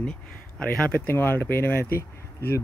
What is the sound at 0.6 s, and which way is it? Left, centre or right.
Speech, centre.